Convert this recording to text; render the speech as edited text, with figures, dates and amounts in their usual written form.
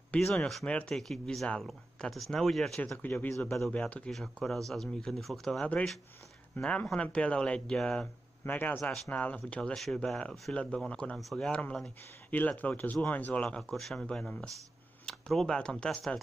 Bizonyos mértékig vízálló. Tehát ezt ne úgy értsétek, hogy a vízbe bedobjátok, és akkor az működni fog továbbra is. Nem, hanem például egy megázásnál, hogyha az esőbe, füledbe van, akkor nem fog áramlani, illetve hogyha zuhanyzol, akkor semmi baj nem lesz. Próbáltam, teszteltem.